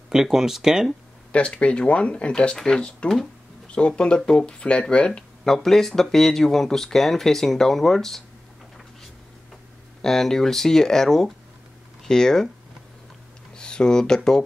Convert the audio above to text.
Click on scan, test page 1 and test page 2. So open the top flatbed. Now place the page you want to scan facing downwards, and you will see an arrow here. So the top